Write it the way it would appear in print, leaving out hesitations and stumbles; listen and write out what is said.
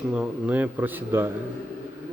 Не просідає.